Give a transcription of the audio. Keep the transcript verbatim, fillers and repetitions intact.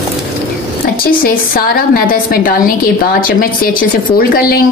अच्छे से सारा मैदा इसमें डालने के बाद चम्मच से अच्छे से फोल्ड कर लेंगे।